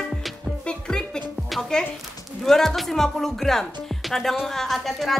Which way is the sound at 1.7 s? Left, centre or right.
Centre.